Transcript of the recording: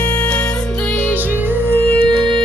Veiyu.